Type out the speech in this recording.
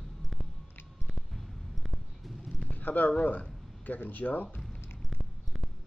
How do I run? I can jump.